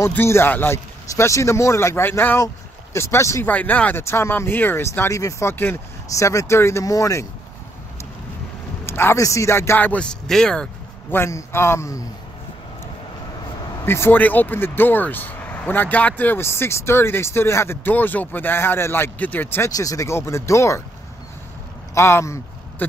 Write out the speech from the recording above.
Don't do that. Like, especially in the morning, like right now, especially right now, at the time I'm here, it's not even fucking 7:30 in the morning. Obviously, that guy was there when, before they opened the doors. When I got there, it was 6:30. They still didn't have the doors open. I had to, like, get their attention so they could open the door. The